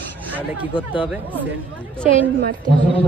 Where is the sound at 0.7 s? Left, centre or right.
Centre.